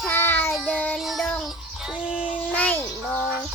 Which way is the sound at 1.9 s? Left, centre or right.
Centre.